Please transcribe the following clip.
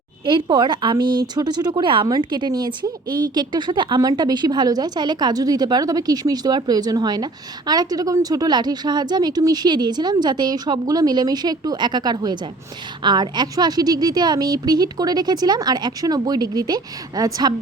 এরপর আমি ছোট ছোট করে আমন্ড কেটে নিয়েছি। এই কেকটার সাথে আমন্ডটা বেশি ভালো যায়, চাইলে কাজু দিতে পারো, তবে কিশমিশ দেওয়ার প্রয়োজন হয় না। আর একটা এরকম ছোটো লাঠির সাহায্যে আমি একটু মিশিয়ে দিয়েছিলাম যাতে সবগুলো মিলেমিশে একটু একাকার হয়ে যায়। আর 180 ডিগ্রিতে আমি প্রিহিট করে রেখেছিলাম, আর 190 ডিগ্রিতে।